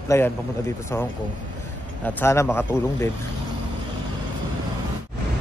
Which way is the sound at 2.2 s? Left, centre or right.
Centre.